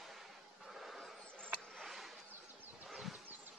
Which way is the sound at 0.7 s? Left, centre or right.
Centre.